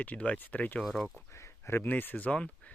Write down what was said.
2023 року. Грибний сезон.